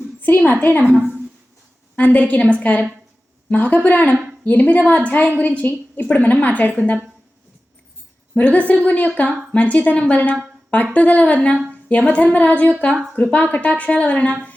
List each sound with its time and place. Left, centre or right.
0.2 s a woman's voice: left
2.0 s a woman's voice: left
8.4 s a woman's voice: left